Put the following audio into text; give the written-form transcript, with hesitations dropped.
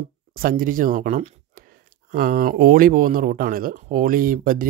സഞ്ചരിച്ച് നോക്കണം. ഓളി പോകുന്ന റൂട്ടാണിത്. ഓളി ബദ്രി.